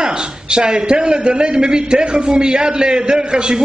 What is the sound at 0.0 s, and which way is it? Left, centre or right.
A man's voice, right.